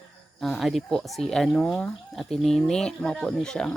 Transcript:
Adi po si ano, Ate Nini, mao po ni siya ang.